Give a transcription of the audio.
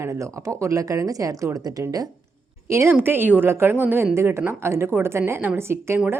ആണല്ലോ. അപ്പോൾ ഉരുളക്കിഴങ്ങ് ചേർത്ത് കൊടുത്തിട്ടുണ്ട്. ഇനി നമുക്ക് ഈ ഉരുളക്കിഴങ്ങ് ഒന്ന് വെന്ത് കിട്ടണം. അതിൻ്റെ കൂടെ തന്നെ നമ്മുടെ ചിക്കൻ കൂടെ